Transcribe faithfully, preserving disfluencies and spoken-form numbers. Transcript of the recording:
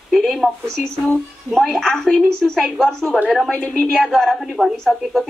धेरै म खुसी छु। म आफै नै सुसाइड गर्छु भनेर मैले मिडियाद्वारा पनि भनिसकेको थिएँ।